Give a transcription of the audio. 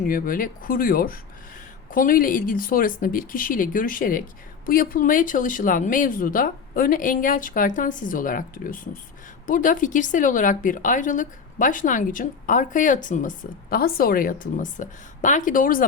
Böyle kuruyor. Konuyla ilgili sonrasında bir kişiyle görüşerek bu yapılmaya çalışılan mevzuda öne engel çıkartan siz olarak duruyorsunuz. Burada fikirsel olarak bir ayrılık, başlangıcın arkaya atılması, daha sonraya atılması, belki doğru